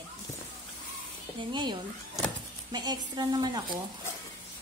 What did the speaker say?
Yan ngayon, may extra naman ako.